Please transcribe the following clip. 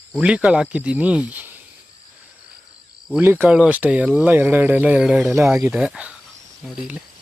ಹುಳ್ಳಿಕಾಳು ಹಾಕಿದ್ದೀನಿ. ಹುಳ್ಳಿಕಾಳು ಅಷ್ಟೇ, ಎಲ್ಲ ಎರಡೆರಡು ಎಲೆ ಎರಡೆರಡು ಎಲೆ ಆಗಿದೆ ನೋಡಿ ಇಲ್ಲಿ.